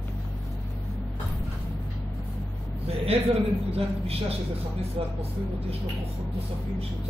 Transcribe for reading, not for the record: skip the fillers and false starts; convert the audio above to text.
מעבר לנקודת גמישה שזה חמץ ואטמוספירות, יש לו כוחות נוספים שהוא